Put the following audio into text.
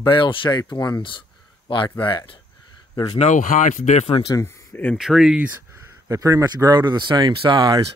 Bell-shaped ones like that. There's no height difference in trees. They pretty much grow to the same size.